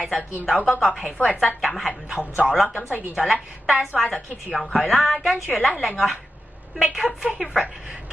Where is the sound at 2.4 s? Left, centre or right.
Centre.